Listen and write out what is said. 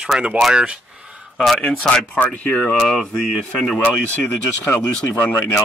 Ran the wires inside part here of the Fenderwell. You see they're just kind of loosely run right now.